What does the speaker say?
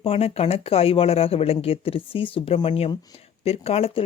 கணக்கு ஆய்வாளராக விளங்கிய திரு சி. சுப்பிரமணியம் பிற்காலத்தில்.